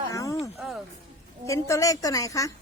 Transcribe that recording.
เอา เห็นตัวเลขตัวไหนคะ